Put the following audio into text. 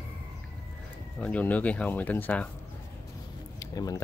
Có vô nước hay không thì tính sao. Thì mình.